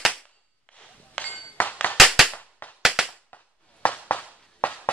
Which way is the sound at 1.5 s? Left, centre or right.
Left.